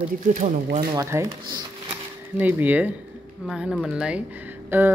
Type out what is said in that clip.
बायदि गोथाव नंगौना नङाथाय। नैबेयो मा होनोमोनलाय।